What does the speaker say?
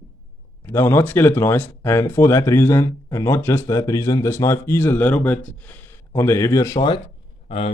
They are not skeletonized, and for that reason, and not just that reason, this knife is a little bit on the heavier side.